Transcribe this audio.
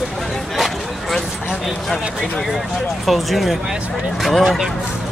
Carl's Jr. Hello.